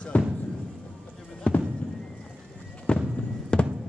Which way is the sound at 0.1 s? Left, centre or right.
Left.